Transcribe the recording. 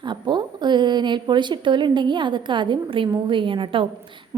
അപ്പോൾ nail polish ഇട്ടോലുണ്ടെങ്കിൽ അതൊക്കെ ആദ്യം റിമൂവ് ചെയ്യണം കേട്ടോ.